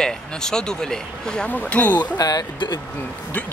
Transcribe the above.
Non so dove l'è. Proviamo a Tu, do